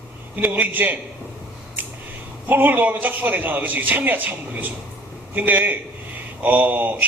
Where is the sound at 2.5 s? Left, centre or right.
Right.